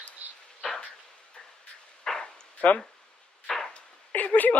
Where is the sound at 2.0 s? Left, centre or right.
Centre.